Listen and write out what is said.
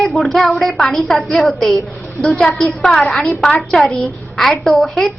गुडघ्याएवढे पाणी साचले होते. दुचाकीस्वार आणि पादचारी, ॲटो हे.